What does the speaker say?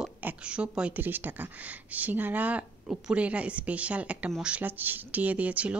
135 টাকা। সিঙ্গারা উপরে এরা স্পেশাল একটা মশলা ছিটিয়ে দিয়েছিল।